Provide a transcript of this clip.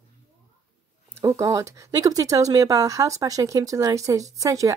Oh God. Lincoln tells me about how Sebastian came to the 19th century.